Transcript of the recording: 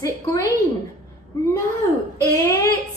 Is it green? No, it's